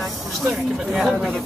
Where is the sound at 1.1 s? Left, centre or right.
Centre.